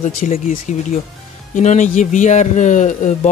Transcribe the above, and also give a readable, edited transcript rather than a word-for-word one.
अच्छी लगी इसकी वीडियो। इन्होंने ये VR।